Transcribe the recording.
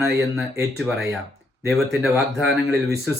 എന്ന് ഏറ്റുപറയാം. ദൈവത്തിന്റെ വാഗ്ദാനങ്ങളിൽ വിശ്വസിക്കാം.